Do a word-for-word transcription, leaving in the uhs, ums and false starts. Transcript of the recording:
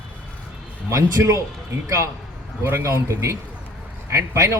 మంచులో ఇంకా ఘోరంగా ఉంటుంది. అండ్ పైన.